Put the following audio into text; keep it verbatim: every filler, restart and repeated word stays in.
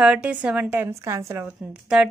Thirty seven times cancel అవుతుంది. Thirty.